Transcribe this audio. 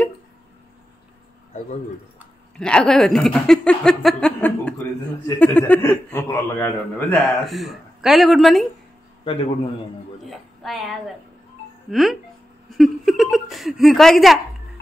ଆଉ କହିବୁ? ଆଉ କହିବନି? ଅଲଗା ଆଡ଼େ ଅନେଇବ, ଯା ଆସିବ। କହିଲେ ଗୁଡ୍ ମର୍ଣ୍ଣିଂ। କହିଦେ good morning. କହିକି ଯା।